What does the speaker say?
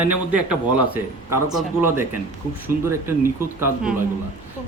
এর মধ্যে একটা বল আছে, কারুকাজগুলো দেখেন, খুব সুন্দর একটা নিখুঁত কাজগুলো এগুলা।